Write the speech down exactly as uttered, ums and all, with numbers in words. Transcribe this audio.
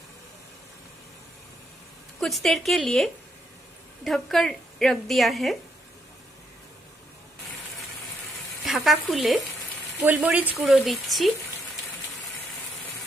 कुछ देर के लिए ढककर रख दिया है। ঢাকা খুলে গোলমরিচ গুঁড়ো দিচ্ছি।